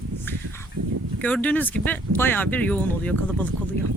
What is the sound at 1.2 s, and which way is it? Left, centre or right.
Speech, centre.